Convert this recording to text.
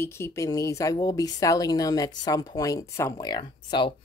Keeping these. I will be selling them at some point somewhere. So.